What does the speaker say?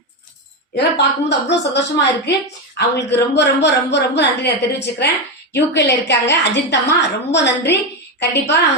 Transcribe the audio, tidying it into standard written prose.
இதெல்லாம் பார்க்கும்போது அவ்வளோ சந்தோஷமா இருக்கு. அவங்களுக்கு ரொம்ப ரொம்ப ரொம்ப ரொம்ப நன்றி நான் தெரிவிச்சுக்கிறேன். யூகேல இருக்காங்க அஜித் அம்மா, ரொம்ப நன்றி. கண்டிப்பா.